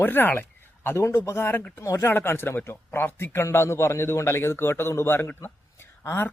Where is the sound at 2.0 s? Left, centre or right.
Left.